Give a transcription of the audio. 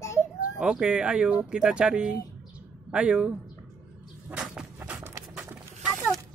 Oke, ayo kita cari. Ayo.